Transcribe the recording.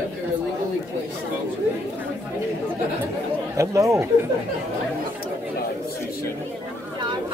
Hello.